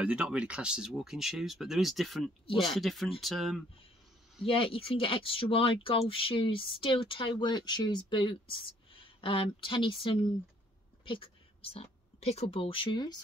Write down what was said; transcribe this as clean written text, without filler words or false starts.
They're not really classed as walking shoes, but there is different. What's the different? Yeah, you can get extra wide golf shoes, steel toe work shoes, boots, tennis and pickleball shoes.